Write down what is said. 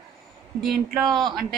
దీంట్లో అంటే.